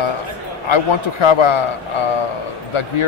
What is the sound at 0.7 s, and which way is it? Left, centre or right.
Speech, left.